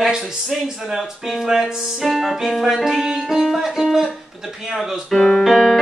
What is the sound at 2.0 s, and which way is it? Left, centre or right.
Music, centre.